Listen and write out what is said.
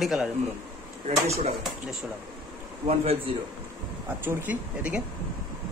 Colour পুরো। এটা 150 টাকা। 150 টাকা। 150। আর চরকি এদিকে?